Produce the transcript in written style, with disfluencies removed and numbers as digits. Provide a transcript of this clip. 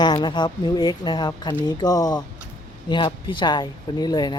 งานนะครับ MU-X นะครับ คันนี้ก็ นี่ครับพี่ชายคนนี้เลยนะ